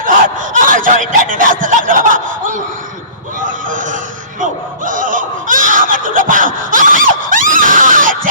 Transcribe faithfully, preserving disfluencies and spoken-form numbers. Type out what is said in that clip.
আমার শরীরটা নেমে আসতে লাগলো বাবা। আমার দুটো পা।